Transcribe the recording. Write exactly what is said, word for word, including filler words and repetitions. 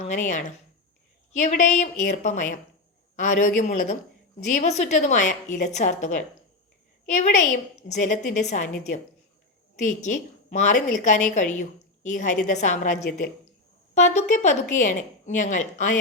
അങ്ങനെയാണ്. എവിടെയും ഈർപ്പമയം, ആരോഗ്യമുള്ളതും ജീവസുറ്റതുമായ ഇലച്ചാർത്തുകൾ. എവിടെയും ജലത്തിന്റെ സാന്നിധ്യം. തീക്ക് മാറി നിൽക്കാനേ കഴിയൂ ഈ ഹരിത സാമ്രാജ്യത്തിൽ. പതുക്കെ പതുക്കെയാണ് ഞങ്ങൾ ആ.